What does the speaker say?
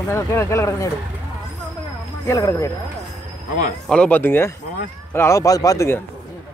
கீழே கீழே கிடக்குது, கீழே கிடக்குது. அளவு பார்த்துங்க, அளவு பார்த்துங்க.